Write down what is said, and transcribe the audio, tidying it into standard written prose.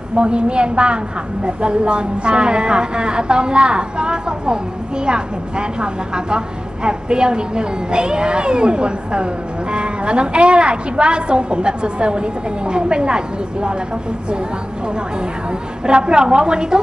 โบฮีเมียนบ้างค่ะ แบบลอนๆใช่ไหม ใช่ค่ะ อะตอมล่ะ ก็ทรงผมที่อยากเห็นแม่ทำนะคะ ก็แอบเปรี้ยวนิดนึงอะไรเงี้ยปนเซอร์ แล้วน้องแอล่ะ คิดว่าทรงผมแบบเซอร์ๆวันนี้จะเป็นยังไง คงเป็นดัดหยิกลอนแล้วก็ฟูๆบ้างนิดหน่อยค่ะ รับรองว่าวันนี้ต้อง